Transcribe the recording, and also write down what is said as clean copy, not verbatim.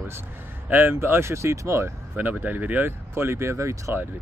But I shall see you tomorrow for another daily video. Probably be a very tired video.